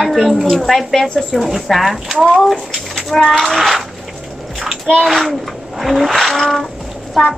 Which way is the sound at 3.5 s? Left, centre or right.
Centre.